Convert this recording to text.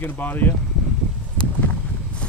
Gonna bother you?